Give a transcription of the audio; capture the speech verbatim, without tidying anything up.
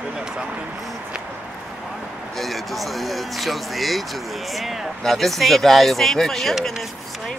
Isn't that something? Yeah, yeah, just uh, it shows the age of this. Yeah. And the Now this is a same- valuable same picture. Look, and this slave.